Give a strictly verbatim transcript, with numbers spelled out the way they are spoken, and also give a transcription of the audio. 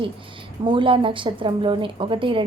మూలా నక్షత్రంలోని ఒకటి రెండు.